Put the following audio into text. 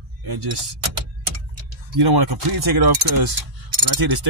And just, you don't want to completely take it off because when I take the